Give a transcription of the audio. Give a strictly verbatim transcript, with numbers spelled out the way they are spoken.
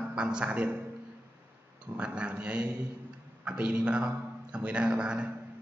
បានភាសាទៀតកុំបាត់ឡើងនេះហើយអាពីរនេះមកអាមួយណាក៏បានដែរ។